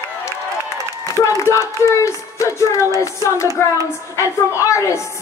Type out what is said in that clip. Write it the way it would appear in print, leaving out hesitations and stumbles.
From doctors to journalists on the grounds, and from artists